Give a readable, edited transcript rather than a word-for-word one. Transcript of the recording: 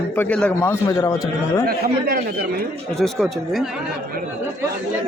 30 కేజీల దాకా మాంసం అయితే రావచ్చు అంటున్నారు. చూసుకోవచ్చు ఇది.